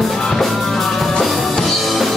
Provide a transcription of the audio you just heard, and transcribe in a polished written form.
(no speech)